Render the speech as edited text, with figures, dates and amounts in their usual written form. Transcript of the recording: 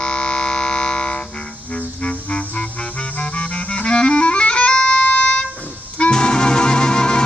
(no speech)